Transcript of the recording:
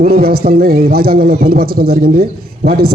మూడు వ్యవస్థల్ని రాజ్యాంగంలో పొందుపరచడం జరిగింది. వాటి.